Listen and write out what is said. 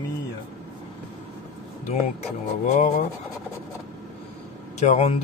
Donc on va voir 42.